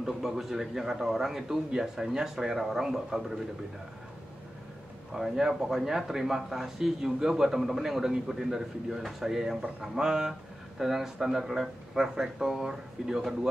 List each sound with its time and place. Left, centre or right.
0.0 s speech: centre
5.1 s speech: centre
9.6 s speech: right